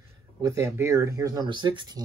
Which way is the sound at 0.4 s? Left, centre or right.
Centre.